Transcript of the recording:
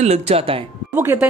लग जाता है। वो कहता है।